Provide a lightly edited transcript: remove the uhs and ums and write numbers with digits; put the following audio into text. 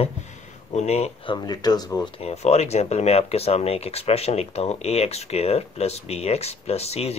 उन्हें हम लिटरल्स बोलते हैं। फॉर एग्जांपल मैं आपके सामने एक एक्सप्रेशन लिखता हूँ, ax square plus bx plus c।